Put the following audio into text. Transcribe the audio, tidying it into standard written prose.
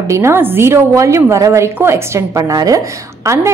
அப்படின்னா zero volume வர வரைக்கும் எக்ஸ்டெண்ட் பண்ணாரு. அந்த